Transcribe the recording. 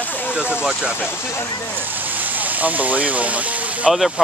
Doesn't block traffic. Unbelievable, man. Oh, they're.